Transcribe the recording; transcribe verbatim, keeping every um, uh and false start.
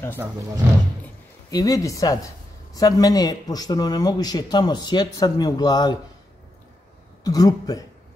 Znam da važno. I vidi sad, sad mene, pošto no ne mogu više tamo sjet, sad mi je u glavi grupe.